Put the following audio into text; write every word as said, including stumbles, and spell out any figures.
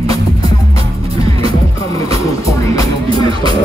If I was coming in full form, and nobody's gonna stop.